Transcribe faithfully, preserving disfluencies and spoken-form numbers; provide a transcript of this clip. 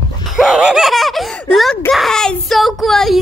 Look guys, so cool.